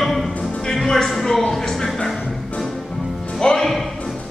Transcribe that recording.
De nuestro espectáculo. Hoy.